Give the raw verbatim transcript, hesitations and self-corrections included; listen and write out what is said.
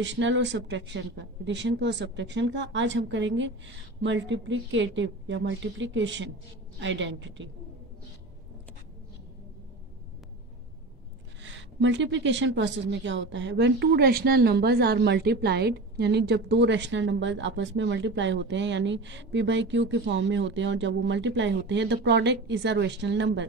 Additional और subtraction का, addition का और सब्ट्रैक्शन का। आज हम करेंगे मल्टीप्लिकेटिव या multiplication identity. Multiplication process में क्या होता है, when two rational numbers are multiplied, यानी जब दो रैशनल नंबर्स आपस में मल्टीप्लाई होते हैं, यानी P by Q के फॉर्म में होते हैं, और जब वो मल्टीप्लाई होते हैं the product is a rational number।